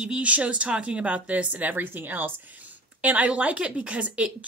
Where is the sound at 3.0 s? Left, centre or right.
Right.